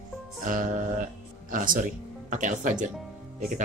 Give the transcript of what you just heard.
Sorry, pakai Alfajer. Ya, kita